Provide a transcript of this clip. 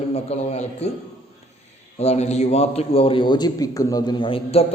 എന്നൊക്കെ നിലക്ക് അതാണ് ലിയുവാത്തു അവർ യോജിപ്പിക്കുന്നതിന്. ഇദ്ദത്ത.